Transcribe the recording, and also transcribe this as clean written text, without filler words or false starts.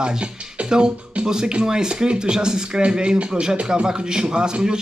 Então, você que não é inscrito, já se inscreve aí no Projeto Cavaco de Churrasco, onde eu